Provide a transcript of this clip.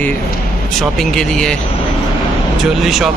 Shopping के लिए jewellery shop.